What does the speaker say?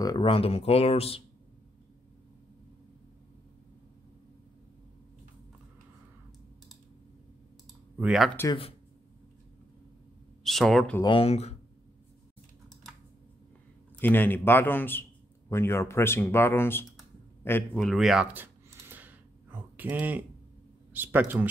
Random colors. Reactive, short, long, in any buttons. When you are pressing buttons, it will react. Okay, spectrum.